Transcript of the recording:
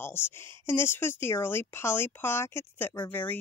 And this was the early Polly Pockets that were very